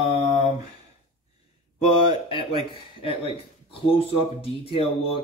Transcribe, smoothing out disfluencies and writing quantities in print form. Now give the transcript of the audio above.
But at like close up detail look,